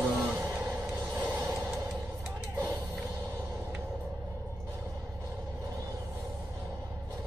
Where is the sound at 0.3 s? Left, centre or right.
Right.